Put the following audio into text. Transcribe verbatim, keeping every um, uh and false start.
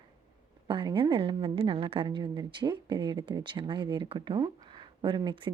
பாருங்கள், வெல்லம் வந்து நல்லா கரைஞ்சி வந்துருச்சு. இப்போ இதை எடுத்து வச்சிடலாம். இது இருக்கட்டும். ஒரு மிக்ஸி.